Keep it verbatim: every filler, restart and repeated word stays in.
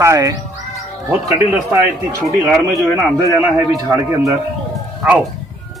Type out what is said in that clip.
है, बहुत कठिन रास्ता है, इतनी छोटी गार में जो है ना अंदर जाना है अभी झाड़ के अंदर। आओ।